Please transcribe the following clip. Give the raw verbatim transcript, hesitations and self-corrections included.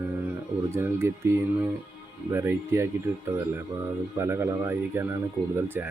Original ഗപ്പിന്ന് variety ആക്കിയിട്ട് ഇട്ടതല്ലേ, അപ്പോൾ അത് പല കളറായിരിക്കാനാണ് കൂടുതൽ ചാൻസ്.